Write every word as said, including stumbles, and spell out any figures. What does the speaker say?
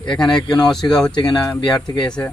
এখানে কোনো অসুবিধা হচ্ছে কিনা বিহার থেকে এসে।